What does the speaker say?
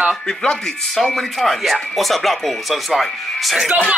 We vlogged it so many times. Yeah. Also at Blackpool, so it's like, same. Let's go.